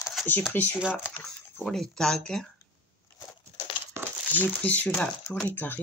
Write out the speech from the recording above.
J'ai pris celui-là pour les tags. J'ai pris celui-là pour les carrés.